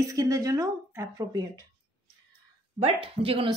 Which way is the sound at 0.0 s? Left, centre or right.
Right.